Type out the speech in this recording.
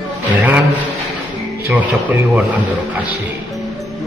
Dengan Selasa Kliwon Andoro Kasih.